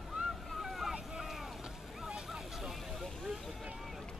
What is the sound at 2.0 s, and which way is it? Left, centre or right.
Vehicle, centre.